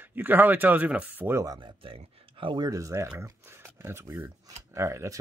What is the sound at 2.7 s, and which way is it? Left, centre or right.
Speech, right.